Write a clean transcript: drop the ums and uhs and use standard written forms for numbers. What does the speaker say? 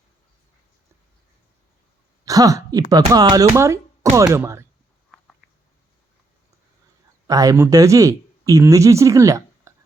ഇപ്പൊ കാലോ മാറി കോലോ മാറി. അയമുട്ടേജി ഇന്ന് ജീവിച്ചിരിക്കണില്ല.